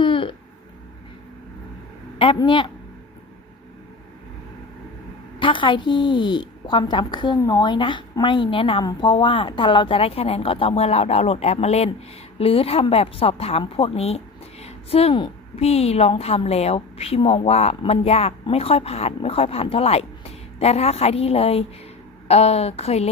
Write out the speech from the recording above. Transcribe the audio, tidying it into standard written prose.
แอปเนี้ย ถ้าใครที่ความจำเครื่องน้อยนะ ไม่แนะนำเพราะว่าถ้าเราจะได้คะแนนก็ต่อเมื่อเราดาวน์โหลดแอปมาเล่น หรือทำแบบสอบถามพวกนี้ ซึ่งพี่ลองทำแล้ว พี่มองว่ามันยากไม่ค่อยผ่าน ไม่ค่อยผ่านเท่าไหร่ แต่ถ้าใครที่เลย เคยเล่น